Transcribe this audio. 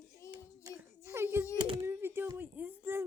Herkes benim videomu izlemiyor.